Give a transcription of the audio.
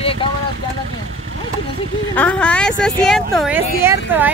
Ajá, eso es cierto, es cierto.